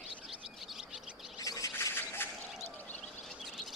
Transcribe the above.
(no speech)